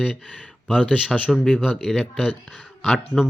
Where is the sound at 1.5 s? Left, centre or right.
Centre.